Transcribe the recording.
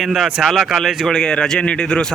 ಶಾಲಾ ಕಾಲೇಜುಗಳಿಗೆ ರಜೆ ನೀಡಿದ್ರು.